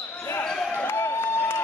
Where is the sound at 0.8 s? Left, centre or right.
Left.